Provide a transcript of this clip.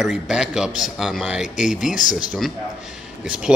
Battery backups on my AV system. It's plugged.